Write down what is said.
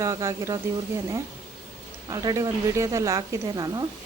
ಆಗಿರೋದು ಇವ್ರಿಗೇನೆ. ಆಲ್ರೆಡಿ ಒಂದು ವಿಡಿಯೋದಲ್ಲಿ ಹಾಕಿದೆ ನಾನು.